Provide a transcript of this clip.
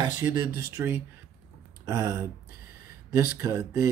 Fashion industry. This